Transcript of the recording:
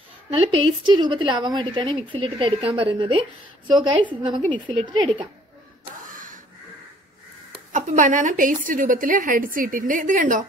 നല്ല പേസ്റ്റ് രൂപത്തിലാവാൻ വേണ്ടിയിട്ടാണ് മിക്സിയിലിട്ടിട്ട് അടിക്കാൻ പറയുന്നത്. സോ ഗൈസ്, ഇത് നമുക്ക് മിക്സിയിലിട്ടിട്ട് അടിക്കാം. അപ്പൊ ബനാന പേസ്റ്റ് രൂപത്തിൽ അടിച്ച് കിട്ടിയിട്ടുണ്ട്. ഇത് കണ്ടോ?